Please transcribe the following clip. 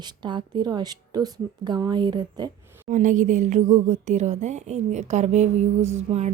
ಎಷ್ಟು ಹಾಕ್ತೀರೋ ಅಷ್ಟು ಘಮ ಇರುತ್ತೆ. ಮನೆಗಿದೆ, ಎಲ್ರಿಗೂ ಗೊತ್ತಿರೋದೆ. ಕರಿಬೇವು ಯೂಸ್ ಮಾಡಿ.